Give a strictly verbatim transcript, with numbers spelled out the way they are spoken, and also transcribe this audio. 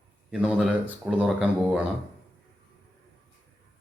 ഇന്നു മുതൽ സ്കൂൾ തുറക്കാൻ പോവുകയാണ്.